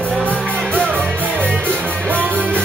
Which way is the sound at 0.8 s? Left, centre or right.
Right.